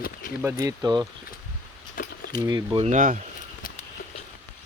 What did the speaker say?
Iba dito, sumibol na.